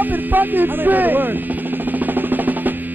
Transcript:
Fucking sick.